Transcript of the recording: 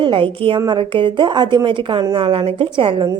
Like ചെയ്യാൻ മറക്കരുത്. ആദ്യമായിട്ട് കാണുന്ന ആളാണെങ്കിൽ ചാനലൊന്ന്